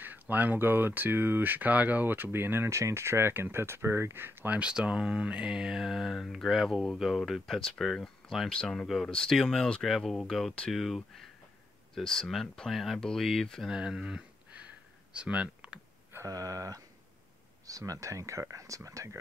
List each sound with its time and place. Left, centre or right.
0.0 s speech: right
2.7 s speech: right
4.5 s speech: centre
13.7 s speech: centre
16.3 s a sound: right
17.6 s speech: right